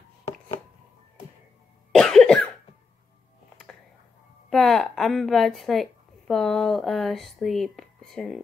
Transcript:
But I'm about to like fall asleep since.